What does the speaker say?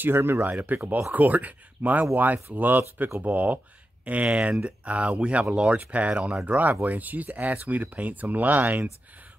You heard me right, a pickleball court. My wife loves pickleball, and we have a large pad on our driveway, and she's asked me to paint some lines.